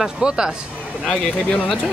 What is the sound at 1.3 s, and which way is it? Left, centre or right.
Speech, left.